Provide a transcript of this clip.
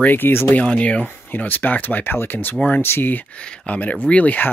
Break easily on you. You know, it's backed by Pelican's warranty, and it really has.